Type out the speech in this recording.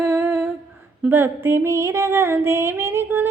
భక్తి మీరగా దేవిని.